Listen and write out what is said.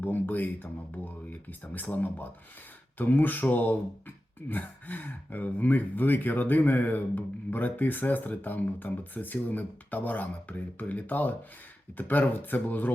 Бомбей там, або якийсь там Ісламабад. Тому що в них великі родини, брати, сестри, там це цілими таборами прилітали. І тепер це було зроблено.